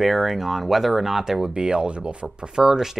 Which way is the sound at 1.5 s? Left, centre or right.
Right.